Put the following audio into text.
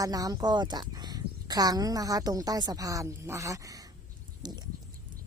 น้ำก็จะ ครั้งนะคะ ตรงใต้สะพานนะคะ